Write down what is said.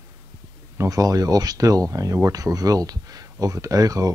Dan val je of stil en je wordt vervuld, of het ego.